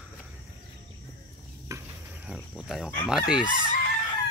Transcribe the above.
Meron po tayong kamatis.